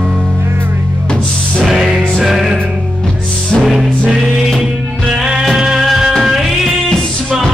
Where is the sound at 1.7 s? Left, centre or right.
Centre.